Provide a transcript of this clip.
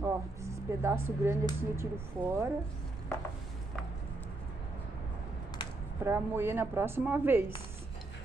Ó, esses pedaços grandes assim eu tiro fora pra moer na próxima vez.